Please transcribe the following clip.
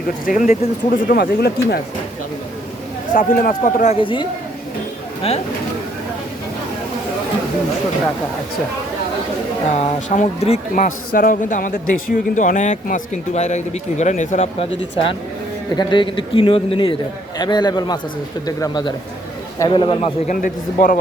করতেছে। এখানে দেখতেছি ছোটো ছোটো মাছ, এগুলো কি মাছ? সাফিলে মাছ কত টাকা কেজি? হ্যাঁ, 200 টাকা। আচ্ছা, সামুদ্রিক মাছ ছাড়াও কিন্তু আমাদের দেশীয় কিন্তু অনেক মাছ কিন্তু বাইরে কিন্তু বিক্রি করেন। এছাড়া আপনারা যদি চান এখান থেকে কিন্তু কিনেও কিন্তু নিয়ে যেতে পারেন। অ্যাভেলেবেল মাছ আছে চৌদ্দগ্রাম বাজারে, অ্যাভেলেবেল মাছ। এখানে দেখতেছি বড়।